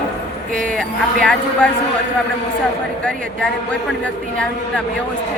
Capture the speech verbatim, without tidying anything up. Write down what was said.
કે આપણી આજુબાજુ અથવા આપણે મુસાફરી કરીએ ત્યારે કોઈ પણ વ્યક્તિને આવી રીતના બેહોશ થઈ.